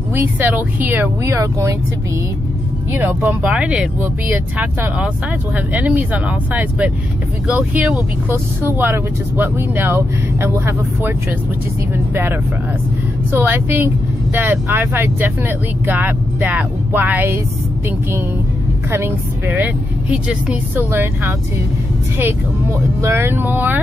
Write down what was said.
We settle here, we are going to be, you know, bombarded. We'll be attacked on all sides. We'll have enemies on all sides. But if we go here, we'll be close to the water, which is what we know, and we'll have a fortress, which is even better for us. So I think that Arvad definitely got that wise thinking, cunning spirit. He just needs to learn how to take more, learn more.